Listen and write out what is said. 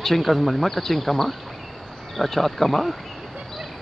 Čenka s malýma kačenkama a čátkama.